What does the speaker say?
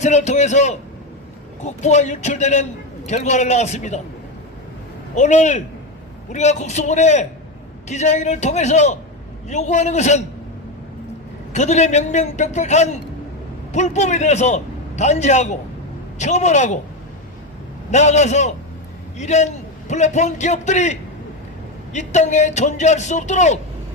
를 통해서 국부가 유출되는 결과를 낳았습니다. 오늘 우리가 국수본의 기자회견을 통해서 요구하는 것은 그들의 명명백백한 불법에 대해서 단죄하고 처벌하고 나아가서 이런 플랫폼 기업들이 이 땅에 존재할 수 없도록.